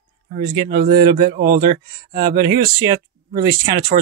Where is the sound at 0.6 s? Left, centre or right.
Centre.